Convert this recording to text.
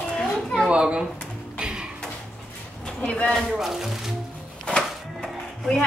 You're welcome. Hey Ben, you're welcome. We